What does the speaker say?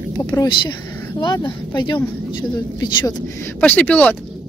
Попроще. Ладно, пойдем. Что тут печет. Пошли, пилот.